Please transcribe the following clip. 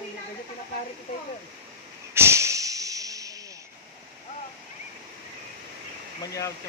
Mangyawid ka.